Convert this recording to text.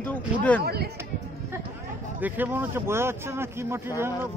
কিন্তু উডেন দেখে মনে হচ্ছে, বোঝা যাচ্ছে না কি ম্যাটেরিয়াল।